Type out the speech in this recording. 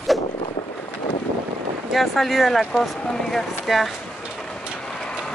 Ya salí de la Costco, amigas, ya.